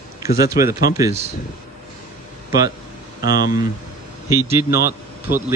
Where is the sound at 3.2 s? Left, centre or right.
Left.